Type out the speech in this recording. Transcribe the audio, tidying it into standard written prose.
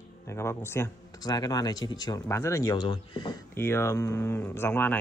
Đây các bác cùng xem. Thực ra cái loa này trên thị trường bán rất là nhiều rồi. Thì dòng loa này.